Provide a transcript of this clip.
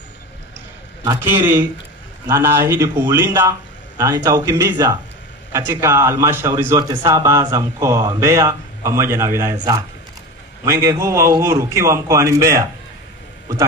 Nakiri na naahidi kuulinda na nitaukimbiza katika halmashauri zote 7 za mkoa wa Mbeya pamoja na wilaya zake. Mwenge huu wa Uhuru ukiwa mkoani Mbeya.